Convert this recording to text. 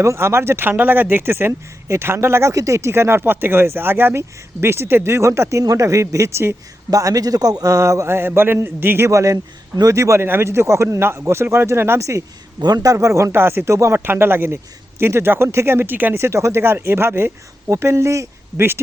এবং আমার যে ঠান্ডা লাগা দেখতেছেন, এই ঠান্ডা লাগাও কিন্তু এই টিকা নেওয়ার পর থেকে হয়েছে। আগে আমি বৃষ্টিতে 2 ঘন্টা 3 ঘন্টা ভিজছি, বা আমি যদি বলেন দিঘি বলেন নদী বলেন, আমি যদি কখন না গোসল করার জন্য নামছি, ঘন্টার পর ঘন্টা আসি, তবু আমার ঠান্ডা লাগেনি। কিন্তু যখন থেকে আমি টিকা নিচ্ছি তখন থেকে আর এভাবে ওপেনলি বৃষ্টি।